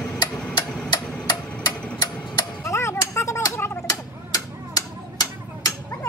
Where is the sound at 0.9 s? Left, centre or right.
Left.